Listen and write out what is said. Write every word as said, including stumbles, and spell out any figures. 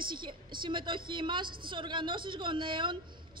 Συμμετοχή μας στις οργανώσεις γονέων.